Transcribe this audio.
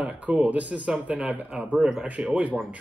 Cool. This is something I've brew I've actually always wanted to